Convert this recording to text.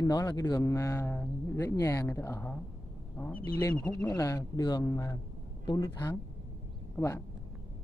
Đó là cái đường dãy nhà người ta ở. Đó, đi lên một khúc nữa là đường Tôn Đức Thắng các bạn.